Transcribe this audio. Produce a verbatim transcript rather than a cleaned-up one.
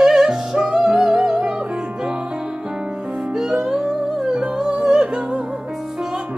Shoulder, la larga.